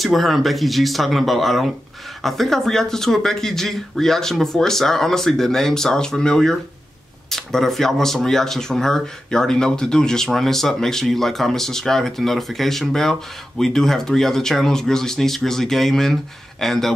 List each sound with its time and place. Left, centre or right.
0.0 s speech: centre